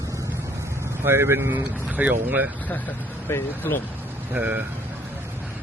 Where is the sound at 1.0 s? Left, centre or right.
Right.